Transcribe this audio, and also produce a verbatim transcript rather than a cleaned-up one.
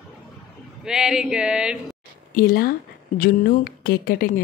Very good. ఇలా జున్ను cake cutting.